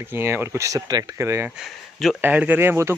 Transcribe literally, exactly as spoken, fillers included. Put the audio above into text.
किए हैं और कुछ सब्ट्रैक्ट कर रहे हैं। जो ऐड कर रहे हैं वो तो।